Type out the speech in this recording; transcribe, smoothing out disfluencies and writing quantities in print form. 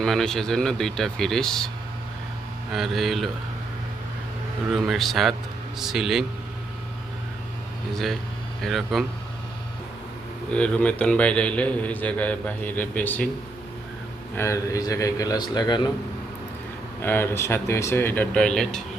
মানুষের জন্য দুইটা ফ্রিজ। আর এই হলো রুমের ছাদ, সিলিং, এই যে এরকম। রুমে তন বাইরে এলে এই জায়গায় বাহিরে বেসিন, আর এই জায়গায় গ্লাস লাগানো, আর সাথে হয়েছে এটা টয়লেট।